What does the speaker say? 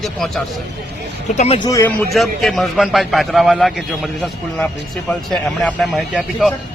પહોંચાડશે. તો તમે જો એ મુજબ કે મઝબાનભાઈ પાત્રાવાલા, કે જો મદ્રેસા સ્કૂલના પ્રિન્સિપલ છે, એમણે આપણે માહિતી આપી. તો.